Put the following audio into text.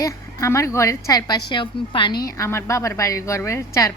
আমার ঘরের চারপাশে পানি, আমার বাবার বাড়ির ঘরের।